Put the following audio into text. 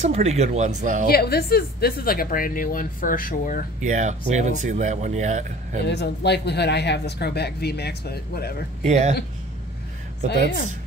Some pretty good ones, though. Yeah, this is like a brand new one for sure. Yeah, we haven't seen that one yet. Yeah, there's a likelihood I have this Crobat VMAX, but whatever. Yeah. But that's...